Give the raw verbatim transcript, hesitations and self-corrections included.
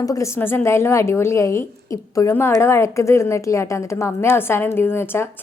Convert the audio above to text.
അപ്പോൾ ക്രിസ്മസ് എന്തായാലും അടിപൊളിയായി. ഇപ്പോഴും അവിടെ വഴക്ക് തീർന്നിട്ടില്ല കേട്ടോ. എന്നിട്ട് മമ്മി അവസാനം എന്ത് ചെയ്തെന്ന് വെച്ചാൽ.